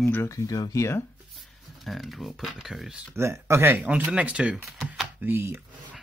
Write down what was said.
Indra can go here, and we'll put the coast there. Okay, on to the next two. The